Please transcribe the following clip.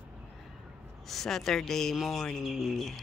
Saturday morning.